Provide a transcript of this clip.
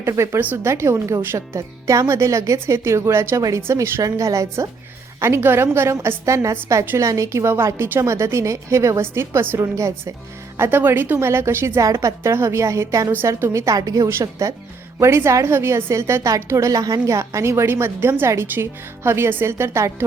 Butter पेपरसुद्धा ठेवून घेऊ शकतात. त्यामध्ये लगेच हे तिळगुळाच्या वडीचं मिश्रण घालायचं आणि गरम गरम असताना स्पॅच्युलाने किंवा वाटीच्या मदतीने हे व्यवस्थित पसरून घ्यायचे. आता वडी तुम्हाला कशी जाड पातळ हवी आहे त्यानुसार तुम्ही ताट घेऊ शकतात. वडी जाड हवी असेल तर ताट थोडं लहान घ्या आणि वडी मध्यम जाडीची हवी असेल तर ताट थोडं